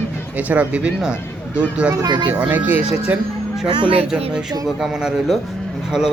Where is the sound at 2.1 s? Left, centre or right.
Right.